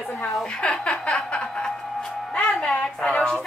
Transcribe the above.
Doesn't help. Mad Max. I know she's.